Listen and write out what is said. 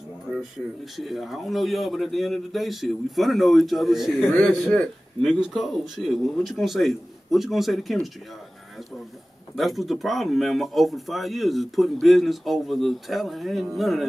Real shit. Shit, I don't know y'all, but at the end of the day, shit, we finna know each other. Shit. Real shit. Niggas cold. Shit, what you gonna say? What you gonna say to chemistry? All right, nah, that's what the problem, man. Over 5 years is putting business over the talent. Ain't none of that.